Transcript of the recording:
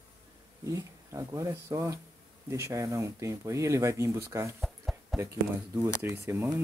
E agora é só deixar ela um tempo aí. Ele vai vir buscar daqui umas 2, 3 semanas.